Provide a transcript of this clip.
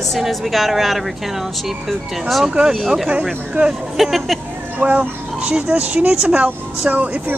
As soon as we got her out of her kennel, she pooped and she Oh, good. Okay. peed a river. Good. Yeah. Well, she needs some help. So if you're